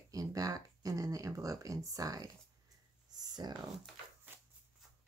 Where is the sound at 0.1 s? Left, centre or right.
Right.